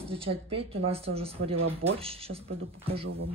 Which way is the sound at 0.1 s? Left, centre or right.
Right.